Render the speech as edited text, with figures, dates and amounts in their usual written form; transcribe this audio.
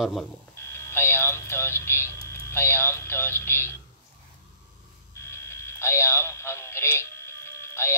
Normal mode. I am thirsty. I am thirsty. I am hungry. I